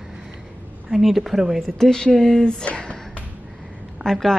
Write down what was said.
I need to put away the dishes. I've got